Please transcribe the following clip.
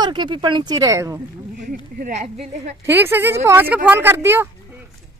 और के पीपल नीचे रहेगो। ठीक से जी, पहुंच के फोन कर दियो।